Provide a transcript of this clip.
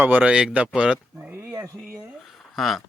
बरं एकदा परत. नाही, अशी आहे. हां.